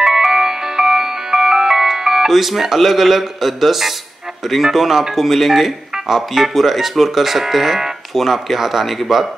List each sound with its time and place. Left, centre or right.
0.0 s music: centre
4.5 s speech: centre